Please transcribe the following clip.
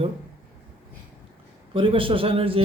পরিবেশ রসায়নের যে